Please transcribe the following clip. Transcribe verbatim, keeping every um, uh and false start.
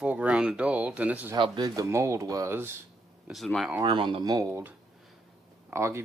Full-grown adult, and this is how big the mold was. This is my arm on the mold. I'll give